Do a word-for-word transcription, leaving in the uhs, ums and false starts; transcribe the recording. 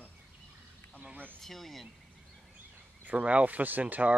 I'm a reptilian. From Alpha Centauri.